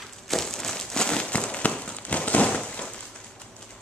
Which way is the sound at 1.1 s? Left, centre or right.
Left.